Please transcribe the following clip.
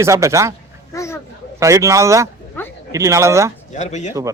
சாப்பிட்டாச்சா சார்? இட்லி நல்லா இருந்தா? இட்லி நல்லா இருந்தா? யார் பையன்? சூப்பர்.